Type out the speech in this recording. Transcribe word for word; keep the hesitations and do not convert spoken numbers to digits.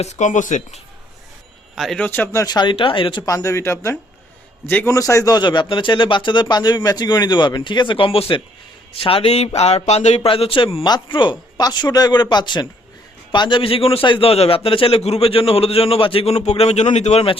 Combo set. আর এটা হচ্ছে আপনার শাড়িটা, এটা হচ্ছে পাঞ্জাবিটা। আপনার যে কোনো সাইজ দেওয়া যাবে, আপনারা চাইলে বাচ্চাদের পাঞ্জাবি ম্যাচিং করে নিতে পারবেন, ঠিক আছে? কম্বো সেট শাড়ি আর পাঞ্জাবি প্রাইস হচ্ছে মাত্র পাঁচশো টাকা করে পাচ্ছেন। পাঞ্জাবি যে কোনো সাইজ দেওয়া যাবে, আপনারা চাইলে গ্রুপের জন্য, হলুদের জন্য বা যে কোনো প্রোগ্রামের জন্য নিতে পারেন।